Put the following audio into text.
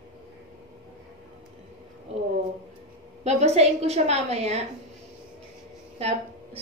Oh. Babasain ko siya mamaya.